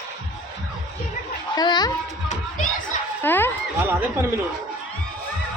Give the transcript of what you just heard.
కదా? ఆ? వాళ్ళు అదే పని మీద.